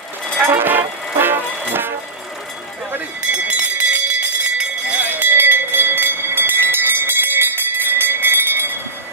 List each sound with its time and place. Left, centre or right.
0.4 s music: right
3.3 s jingle bell: right
5.1 s a sound: right